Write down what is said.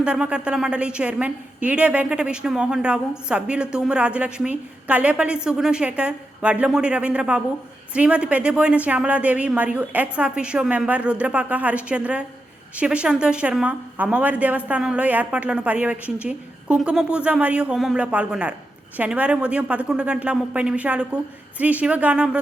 ధర్మకర్తల మండలి చైర్మన్ ఈడే వెంకట విష్ణు మోహన్ రావు, సభ్యులు తూము రాజలక్ష్మి, కల్లేపల్లి సుగుణశేఖర్, వడ్లమూడి రవీంద్రబాబు, శ్రీమతి పెద్దబోయిన శ్యామలాదేవి మరియు ex officio member Rudrapaka Harishchandra Shivasantosh Sharma అమ్మవారి దేవస్థానంలో ఏర్పాట్లను పర్యవేక్షించి కుంకుమ పూజ మరియు హోమంలో పాల్గొన్నారు. శనివారం ఉదయం 11:30 శ్రీ శివగానామృత.